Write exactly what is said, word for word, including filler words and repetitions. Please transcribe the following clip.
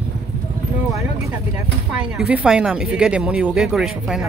No, I don't get a bit. I fit find You fit find am. If you get the money, you will get courage for find am.